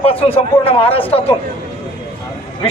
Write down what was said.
पासून संपूर्ण महाराष्ट्रातून.